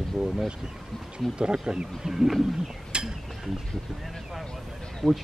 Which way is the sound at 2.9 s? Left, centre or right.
Right.